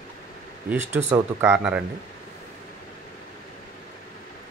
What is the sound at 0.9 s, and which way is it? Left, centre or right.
Speech, centre.